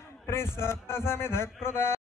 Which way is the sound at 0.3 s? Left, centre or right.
Left.